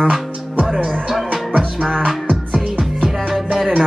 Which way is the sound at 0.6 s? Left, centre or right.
Right.